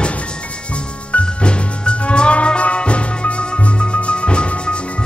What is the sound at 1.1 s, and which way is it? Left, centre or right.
Music, left.